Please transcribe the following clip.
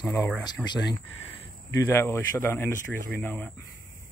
Not all we're asking. We're saying do that while we shut down industry as we know it.